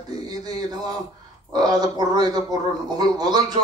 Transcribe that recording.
இது என்னமோ அதை போடுறோம் இதை போடுறோம்னு. உங்களுக்கு முதல் ஷோ.